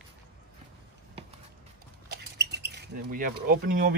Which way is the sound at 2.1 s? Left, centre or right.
Right.